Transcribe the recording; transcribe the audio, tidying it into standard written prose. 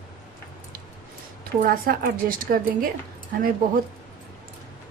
थोड़ा सा एडजस्ट कर देंगे, हमें बहुत।